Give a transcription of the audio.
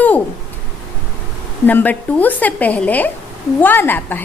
2। Number 2 से पहले 1 आता है।